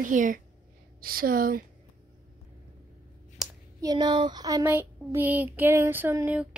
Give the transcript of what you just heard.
Here. So, you know, I might be getting some new